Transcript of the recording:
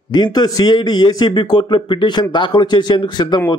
దీంతో CID ACB కోర్టులో petition దాఖలు చేసేందుకు సిద్ధమవుతోంది.